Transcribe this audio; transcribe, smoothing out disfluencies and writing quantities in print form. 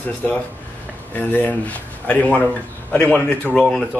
And stuff. And then I didn't want it to roll on its